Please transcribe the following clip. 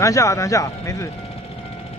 等一下，等一下，没事。